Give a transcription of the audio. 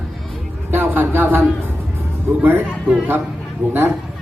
9 คัน 9 ท่าน ถูกไหม ถูกครับ ถูกนะ